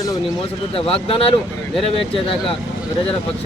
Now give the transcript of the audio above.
నీ మోసపూరిత వాగ్దానాలు నెరవేర్చేదాకా ప్రజల పక్ష.